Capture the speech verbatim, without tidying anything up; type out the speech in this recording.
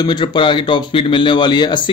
Kilometre per hour की top speed मिलने वाली है। अस्सी।